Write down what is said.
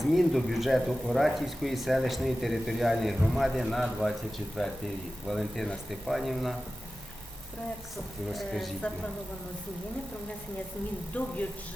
Змін до бюджету Оратівської селищної територіальної громади на 24 рік. Валентина Степанівна, Проектом розкажіть нам. Заплановано зміни про внесення змін до бюджету.